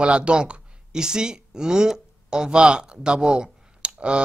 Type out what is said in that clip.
Voilà, donc ici, nous, on va d'abord